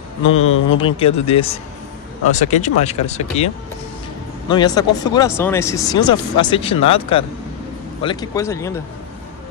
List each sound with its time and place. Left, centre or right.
0.3 s speech: left
0.7 s speech: centre